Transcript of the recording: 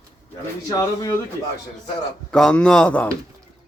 Beni çağıramıyordu ki. Bak şimdi Serhat. Kanlı adam.